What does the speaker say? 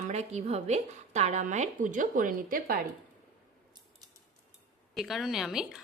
আমরা কিভাবে তারা মায়ের পুজো করে নিতে পারি। এ কারণে আমি